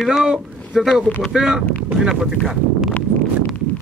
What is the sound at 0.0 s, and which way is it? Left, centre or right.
A man's voice, centre.